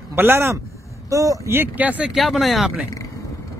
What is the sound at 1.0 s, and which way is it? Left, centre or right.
Speech, right.